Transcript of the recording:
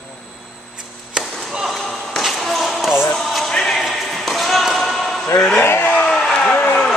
Oh, there it is.